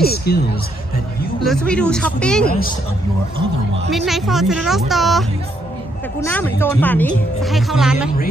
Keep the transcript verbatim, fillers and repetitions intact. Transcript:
หรือจะไปดูช้อปปิ้ง Midnight Fall General Store แต่กูหน้าเหมือนโจรป่านนี้ จะให้เข้าร้านไหม?